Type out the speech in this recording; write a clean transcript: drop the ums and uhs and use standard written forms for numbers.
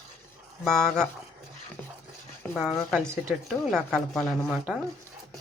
బాగా బాగా కలిసేటట్టు ఇలా కలపాలన్నమాట.